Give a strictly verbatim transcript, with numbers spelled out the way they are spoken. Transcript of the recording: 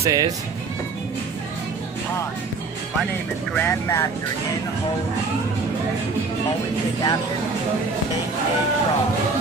Says, Hi, my name is Grandmaster N Ho. Always take action, stay, stay strong.